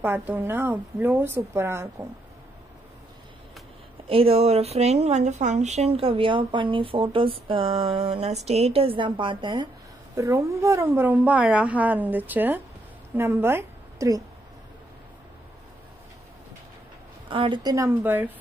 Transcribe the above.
பார்த்தோன்னா அவ்வளோ சூப்பராக இருக்கும். இது ஒரு ஃப்ரெண்ட் வந்து ஃபங்க்ஷனுக்கு வியர் பண்ணி ஃபோட்டோஸ் நான் ஸ்டேட்டஸ் தான் பார்த்தேன். ரொம்ப ரொம்ப ரொம்ப அழகாக இருந்துச்சு. நம்பர் 3. அடுத்து நம்பர்